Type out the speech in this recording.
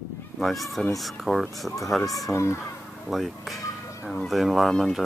Nice tennis courts at Harrison Lake, and the environment.